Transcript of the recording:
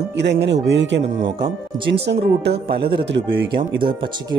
ഇതെങ്ങനെ ഉപയോഗിക്കാമെന്ന് നോക്കാം. ജിൻസെങ് റൂട്ട് പലതരത്തിൽ ഉപയോഗിക്കാം. ഇത് പച്ചയ്ക്ക്